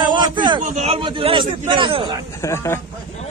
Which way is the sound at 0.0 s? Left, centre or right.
Centre.